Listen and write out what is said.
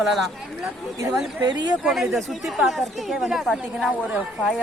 சொல்லலாம். இது வந்து பெரிய கோவில். இதை சுத்தி பார்க்கறதுக்கே வந்து பாத்தீங்கன்னா ஒரு 5